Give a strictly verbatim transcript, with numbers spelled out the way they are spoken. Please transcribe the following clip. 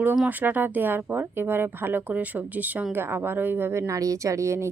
গুঁড়ো মশলাটা দেওয়ার পর এবারে ভালো করে সবজির সঙ্গে আবারও এইভাবে নাড়িয়ে চাড়িয়ে নিচ্ছি।